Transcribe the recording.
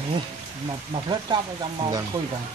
មកផ្លិតចាប់ឲ្យចាំមកអង្គុយបាទ។